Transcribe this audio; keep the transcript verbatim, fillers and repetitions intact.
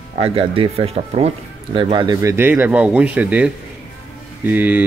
H D Festa Pronta, levar D V D e levar alguns C Ds. E